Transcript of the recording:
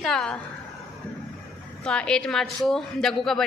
का। तो 8 मार्च को जग्गू का।